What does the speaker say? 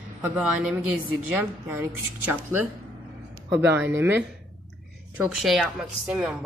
Hobihanemi gezdireceğim. Yani küçük çaplı hobihanemi. Çok şey yapmak istemiyorum.